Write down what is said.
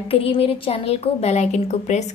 करिए मेरे चैनल को, बेल आइकन को प्रेस।